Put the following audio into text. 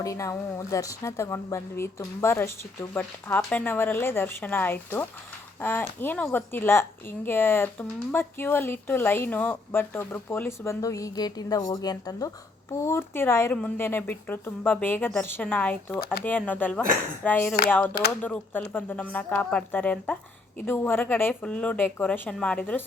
ನೋಡಿ, ನಾವು ದರ್ಶನ ತಗೊಂಡು ಬಂದ್ವಿ. ತುಂಬ ರಶ್ ಇತ್ತು, but half an ಅವರಲ್ಲೇ ದರ್ಶನ ಆಯಿತು. ಏನೋ ಗೊತ್ತಿಲ್ಲ, ಹಿಂಗೆ ತುಂಬ ಕ್ಯೂ ಅಲ್ಲಿ ಇತ್ತು ಲೈನು. ಬಟ್ ಒಬ್ಬರು ಪೊಲೀಸ್ ಬಂದು ಈ ಗೇಟಿಂದ ಹೋಗಿ ಅಂತಂದು ಪೂರ್ತಿ ರಾಯರು ಮುಂದೆನೇ ಬಿಟ್ಟರು. ತುಂಬ ಬೇಗ ದರ್ಶನ ಆಯಿತು. ಅದೇ ಅನ್ನೋದಲ್ವ, ರಾಯರು ಯಾವುದೋ ಒಂದು ರೂಪದಲ್ಲಿ ಬಂದು ನಮ್ಮನ್ನ ಕಾಪಾಡ್ತಾರೆ ಅಂತ. ಇದು ಹೊರಗಡೆ ಫುಲ್ಲು ಡೆಕೋರೇಷನ್ ಮಾಡಿದರು.